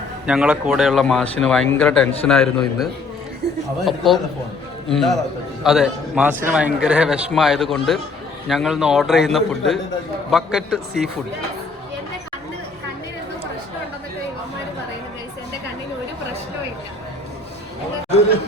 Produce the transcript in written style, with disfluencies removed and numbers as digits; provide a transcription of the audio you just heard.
ഞങ്ങളെ കൂടെയുള്ള മാഷിന് ഭയങ്കര ടെൻഷനായിരുന്നു ഇന്ന്. അപ്പോൾ അതെ, മാഷിന് ഭയങ്കര വിഷമമായത് കൊണ്ട് ഞങ്ങൾ ഇന്ന് ഓർഡർ ചെയ്യുന്ന food bucket sea food. എന്റെ കണ്ണിനെന്തോ പ്രശ്നമുണ്ടെന്നൊക്കെ ഇവന്മാര് പറയുന്നു ഗൈസ്. എന്റെ കണ്ണിന് ഒരു പ്രശ്നവും ഇല്ല.